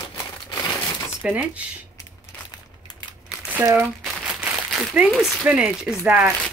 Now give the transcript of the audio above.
Spinach. So the thing with spinach is that